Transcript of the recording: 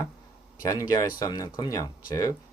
변개할 수 없는 금령, 즉.